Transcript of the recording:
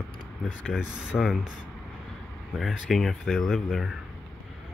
This guy's sons. They're asking if they live there.